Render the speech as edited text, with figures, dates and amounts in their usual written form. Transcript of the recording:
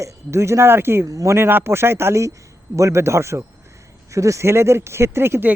দুইজনের আর কি মনে না পোষায় তাহলেই বলবে ধর্ষক। শুধু ছেলেদের ক্ষেত্রে কিন্তু।